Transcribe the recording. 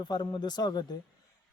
फार्ममध्ये स्वागत आहे.